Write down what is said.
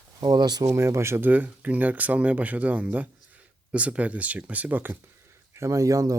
Havalar soğumaya başladığı, günler kısalmaya başladığı anda ısı perdesi çekmesi. Bakın hemen yan.